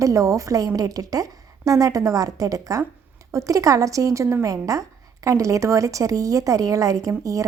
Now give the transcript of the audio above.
Law ഫ്ലെയിമിലിട്ടിട്ട് നന്നായിട്ടൊന്ന് വറുത്തെടുക്കാം. ഒത്തിരി കളർ ചേഞ്ച് ഒന്നും വേണ്ട. കണ്ടില്ലേ, ഇതുപോലെ ചെറിയ തരികളായിരിക്കും ഈ.